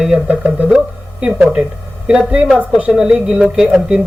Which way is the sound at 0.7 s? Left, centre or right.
Centre.